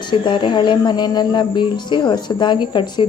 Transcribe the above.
ಕಟ್ಸಿದ್ದಾರೆ. ಹಳೆ ಮನೆನೆಲ್ಲ ಬೀಳಿಸಿ ಹೊಸದಾಗಿ ಕಟ್ಸಿದ್ದಾರೆ.